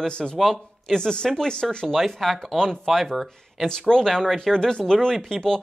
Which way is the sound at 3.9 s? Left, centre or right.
Left.